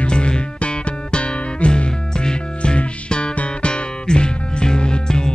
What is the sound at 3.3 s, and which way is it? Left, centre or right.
Music, left.